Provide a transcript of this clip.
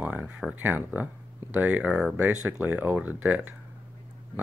Line for Canada. They are basically out of debt.